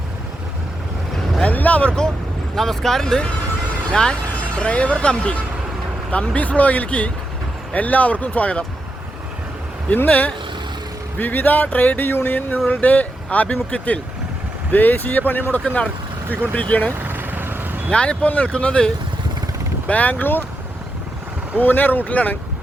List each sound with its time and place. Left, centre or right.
1.5 s speech: left
2.6 s speech: centre; by 8.6 s left
9.9 s speech: left
17.0 s vehicle: right
17.9 s speech: centre
19.9 s speech: left
21.6 s speech: left